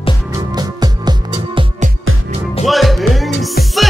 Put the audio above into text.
Lightning City!